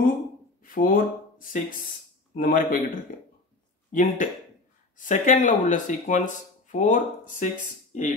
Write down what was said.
2 4 6 இந்த மாதிரி போய்கிட்டு இருக்கு. இன்ட்டு செகண்டில் உள்ள சீக்வன்ஸ் 4 6 8.